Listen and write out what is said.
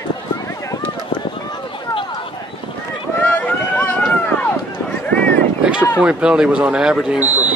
Extra point penalty was on Aberdeen for